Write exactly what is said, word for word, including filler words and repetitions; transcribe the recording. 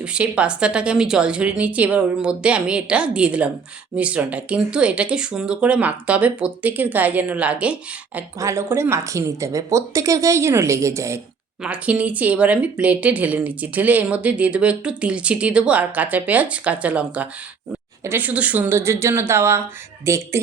সেই পাস্তাটাকে আমি জল ঝরিয়ে নিচ্ছি। এবার ওর মধ্যে আমি এটা দিয়ে দিলাম মিশ্রণটা। কিন্তু এটাকে সুন্দর করে মাখতে হবে, প্রত্যেকের গায়ে যেন লাগে, এক ভালো করে মাখিয়ে নিতে হবে, প্রত্যেকের গায়ে যেন লেগে যায়। মাখিয়ে নিয়েছি। এবার আমি প্লেটে ঢেলে নিচ্ছি। ঢেলে এর মধ্যে দিয়ে দেবো একটু তিল ছিটিয়ে দেবো আর কাঁচা পেঁয়াজ, কাঁচা লঙ্কা। এটা শুধু সৌন্দর্যের জন্য দেওয়া, দেখতে।